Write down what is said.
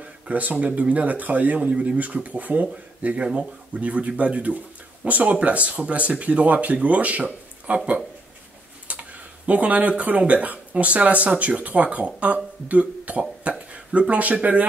Que la sangle abdominale a travaillé au niveau des muscles profonds et également au niveau du bas du dos. On se replace, replacer pied droit, pied gauche. Hop. Donc on a notre creux lombaire. On serre la ceinture, 3 crans. 1, 2, 3. Tac. Le plancher pelvien.